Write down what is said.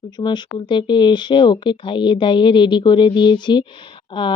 চুচুমা school থেকে এসে ওকে খাইয়ে দাইয়ে রেডি করে দিয়েছি। আর।